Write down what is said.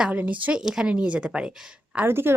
তাহলে নিশ্চয়ই এখানে নিয়ে যেতে পারে। আর ওদিকে।